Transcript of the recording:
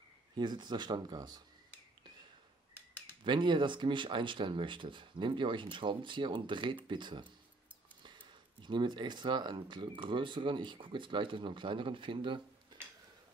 Hier sitzt das Standgas. Wenn ihr das Gemisch einstellen möchtet, nehmt ihr euch einen Schraubenzieher und dreht bitte. Ich nehme jetzt extra einen größeren, ich gucke jetzt gleich, dass ich noch einen kleineren finde.